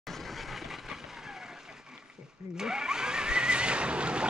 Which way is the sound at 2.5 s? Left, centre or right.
Centre.